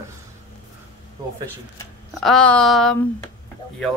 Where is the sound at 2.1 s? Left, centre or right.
Centre.